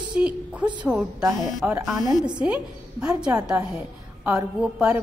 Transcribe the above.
खुश हो उठता है और आनंद से भर जाता है। और वो पर्व।